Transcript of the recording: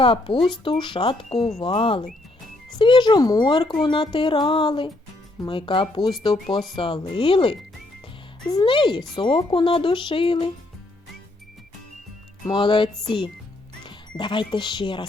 Капусту шаткували, свіжу моркву натирали. Ми капусту посолили, з неї соку надушили. Молодці! Давайте ще раз.